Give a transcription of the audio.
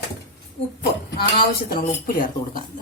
ഉപ്പ്, ആവശ്യത്തിനുള്ള ഉപ്പ് ചേർത്ത് കൊടുക്കാം.